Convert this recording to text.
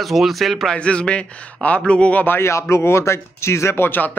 Wholesale prices में आप लोगों का भाई आप लोगों तक चीज़ें पहुंचाता।